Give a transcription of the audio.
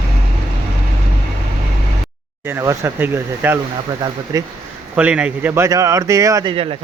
એને વરસાદ થઈ ગયો છે ચાલુ ને આપણે તાલપત્રી ખોલી નાખી છે. બસ અડધી રહેવા દેજે એટલે.